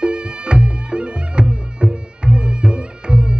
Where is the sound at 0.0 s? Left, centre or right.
Right.